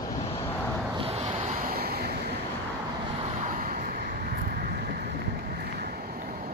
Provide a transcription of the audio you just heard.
(no speech)